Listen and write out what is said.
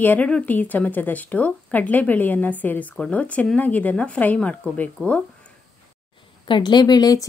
2 tea ಚಮಚದಷ್ಟು ಕಡಲೆಬೇಳೆಯನ್ನು ಸೇರಿಸ್ಕೊಂಡು ಚೆನ್ನಾಗಿ ಇದನ್ನು ಫ್ರೈ ಮಾಡ್ಕೋಬೇಕು. ಕಡಲೆಬೇಳೆ.